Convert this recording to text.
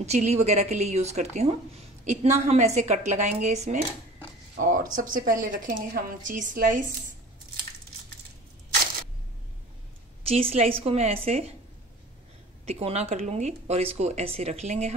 Chilli वगैरह के लिए यूज़ करती हूँ। इतना हम ऐसे कट लगाएंगे इसमें। और सबसे पहले रखेंगे हम चीज़ स्लाइस। चीज़ स्लाइस को मैं ऐसे तिकोना कर लूँगी और इसको ऐसे रख लेंगे।